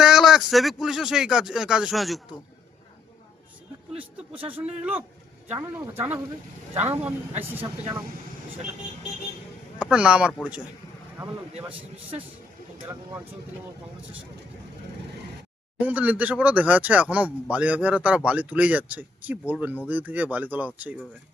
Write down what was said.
দেখা গেল এক সিভিক পুলিশও সেই কাজের সঙ্গে যুক্ত। সিভিক পুলিশ তো প্রশাসনের লোক, জানা হবে, জানাবো আমি আইসি সাহেবকে জানাবো বিষয়টা। আপনার নাম আর পরিচয়? আমার নাম দেবাশিস বিশ্বাস, আমি বেলাকোবা অঞ্চল তৃণমূল কংগ্রেসের সভাপতি। মুখ্যমন্ত্রীর নির্দেশের পরেও দেখা যাচ্ছে এখনো বালি মাফিয়ারা তারা বালি তুলেই যাচ্ছে। কি বলবেন, নদী থেকে বালি তোলা হচ্ছে এইভাবে?